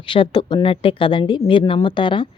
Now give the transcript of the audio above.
సాక్షాత్తు ఉన్నట్టే కదండి. మీరు నమ్ముతారా?